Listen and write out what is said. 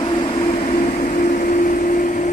(no speech)